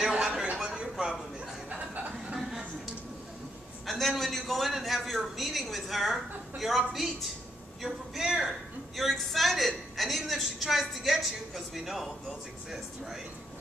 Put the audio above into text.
They're wondering what your problem is, you know. And then when you go in and have your meeting with her, you're upbeat, you're prepared, you're excited. And even if she tries to get you, because we know those exist, right?